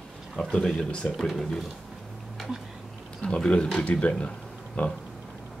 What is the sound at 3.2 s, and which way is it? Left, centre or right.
Speech, left.